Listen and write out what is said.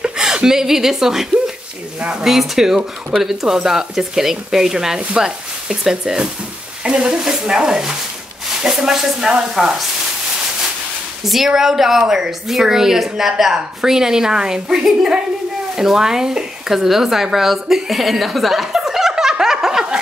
Maybe this one. She's not wrong. These two would have been $12. Just kidding. Very dramatic, but expensive. I mean, look at this melon. Guess how much this melon costs? $0. Zero Free. US nada. Free 99. Free 99. And why? Because of those eyebrows and those eyes.